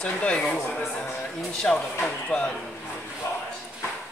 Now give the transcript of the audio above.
针对于我们的音效的部分。